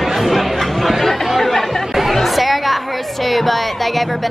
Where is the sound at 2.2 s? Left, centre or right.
Centre.